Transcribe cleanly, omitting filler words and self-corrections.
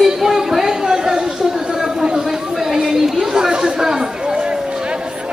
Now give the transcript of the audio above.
Седьмой Б класс даже что-то заработал. Восьмой, а я не вижу ваших грамот.